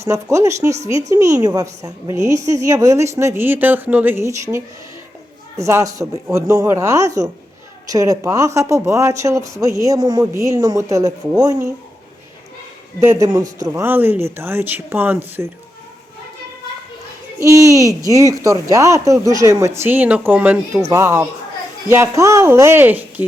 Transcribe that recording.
Навколишній світ змінювався. В лісі з'явились нові технологічні засоби. Одного разу черепаха побачила в своєму мобільному телефоні, де демонстрували літаючий панцир. І диктор дятел дуже емоційно коментував, яка легкість.